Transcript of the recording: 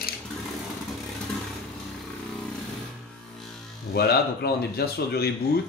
Voilà, donc là on est bien sûr du reboot.